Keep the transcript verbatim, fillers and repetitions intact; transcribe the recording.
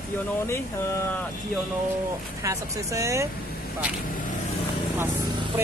Giorno នេះ Giorno ហាសិប C C បាទមក។